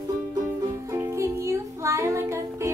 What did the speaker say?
Can you fly like a